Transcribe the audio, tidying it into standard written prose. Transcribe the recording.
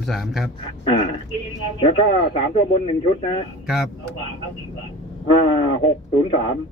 3ครับ แล้วก็สามตัวบนหนึ่งชุดนะ ครับ 603